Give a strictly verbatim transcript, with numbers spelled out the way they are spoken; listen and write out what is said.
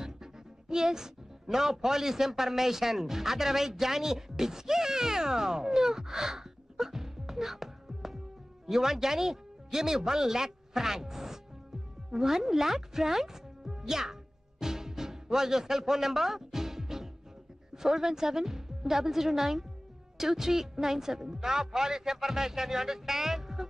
Yes. No police information. Otherwise Johnny No. No. You want Johnny? Give me one lakh francs. One lakh francs? Yeah. Was your cell phone number? Four one seven double zero nine two three nine seven. No police information, you understand?